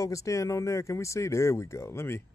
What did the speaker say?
Focused in on there. Can we see? There we go. Let me.